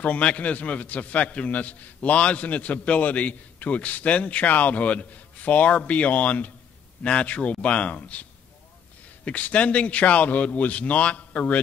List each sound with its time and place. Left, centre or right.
0.0 s a man's voice: left